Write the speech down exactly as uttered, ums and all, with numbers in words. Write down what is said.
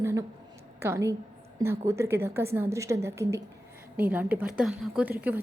కానీ నా కూతురికి దక్కాల్సిన అదృష్టం దక్కింది. నీలాంటి భర్త నా కూతురికి.